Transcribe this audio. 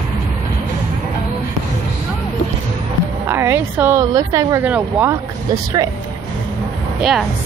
Alright, so it looks like we're gonna walk the strip. Yeah.